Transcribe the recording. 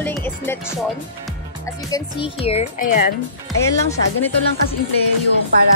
Is lechon. As you can see here, ayan. Ayan lang siya. Ganito lang kasimple yung para.